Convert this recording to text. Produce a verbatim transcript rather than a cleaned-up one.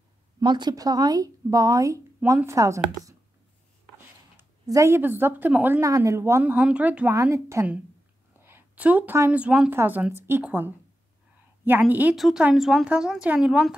Multiply by one thousand، زي بالظبط ما قلنا عن ال مية وعن ال عشرة. two times one thousand equal، يعني إيه two times one thousand؟ يعني ال.